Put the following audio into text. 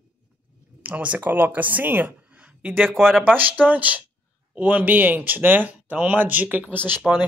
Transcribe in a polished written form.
Então você coloca assim, ó, e decora bastante o ambiente, né? Então, uma dica que vocês podem